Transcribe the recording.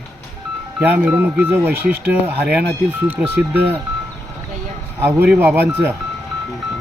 या मिरवणुकीचं वैशिष्ट्य हरियाणातील सुप्रसिद्ध अघोरी बाबांचं.